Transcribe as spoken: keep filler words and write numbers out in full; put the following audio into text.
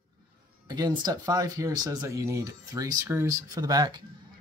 Again, step five here says that you need three screws for the back.